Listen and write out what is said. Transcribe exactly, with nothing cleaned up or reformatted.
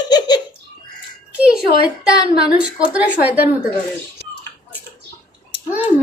কি শয়তান মানুষ, কতটা শয়তান হতে পারে। হুম।